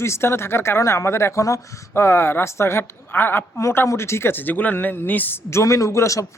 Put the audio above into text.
স্থানে থাকার কারণে আমাদের এখনও রাস্তাঘাট মোটামুটি ঠিক আছে। যেগুলো নিচ জমিন ওগুলো সব।